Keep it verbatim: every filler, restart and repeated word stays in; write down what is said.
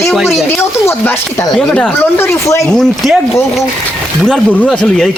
এই উড়ি দিও তো বদমাশ কিতা লাগে। বেটা। লন্ডরি ফুয়াই। গুনতে বুড়ার গরু আছে লইয়া।